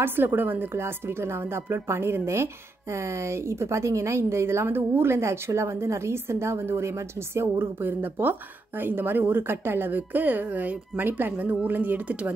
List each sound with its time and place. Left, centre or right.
0.0 s speech: right
6.8 s speech: right
7.8 s speech: right